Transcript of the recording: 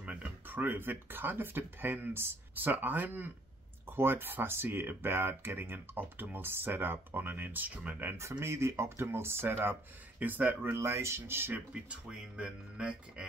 Improve? It kind of depends. So I'm quite fussy about getting an optimal setup on an instrument, and for me the optimal setup is that relationship between the neck.